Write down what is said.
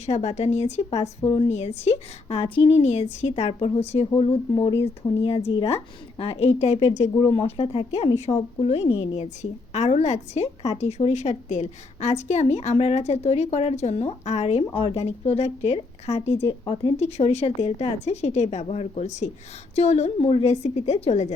বাটা নিয়েছি, পাঁচফোড়ন নিয়েছি, চিনি নিয়েছি, তারপর হচ্ছে হলুদ, মরিচ, ধনিয়া জিরা, এই টাইপের যে গুঁড়ো মশলা থাকে আমি সবগুলোই নিয়ে নিয়েছি। আরও লাগছে খাঁটি সরিষার তেল। আজকে আমি আমড়ার আচার তৈরি করার জন্য RM organic প্রোডাক্টের খাঁটি যে অথেন্টিক সরিষার তেলটা আছে সেটাই ব্যবহার করছি। চলুন মূল রেসিপিতে চলে যাই।